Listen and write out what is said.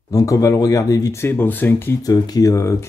Donc on va le regarder vite fait. Bon, c'est un kit qui